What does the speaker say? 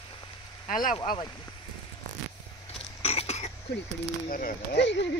હા, લાવો, આવા દો. ખુલી ખુલી. અરે.